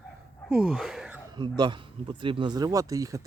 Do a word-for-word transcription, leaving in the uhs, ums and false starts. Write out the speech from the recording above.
Ух, да, потрібно зривати, їхати.